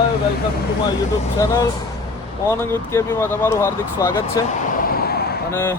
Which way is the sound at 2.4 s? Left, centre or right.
Centre.